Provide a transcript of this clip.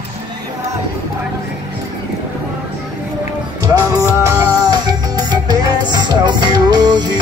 Pra voar nesse céu que hoje.